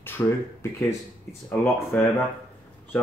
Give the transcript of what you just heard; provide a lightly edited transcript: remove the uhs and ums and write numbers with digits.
true because it's a lot firmer. So.